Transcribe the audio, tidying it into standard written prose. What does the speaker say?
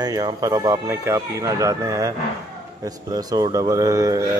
यहाँ पर अब आपने क्या पीना चाहते हैं, एस्प्रेसो, डबल।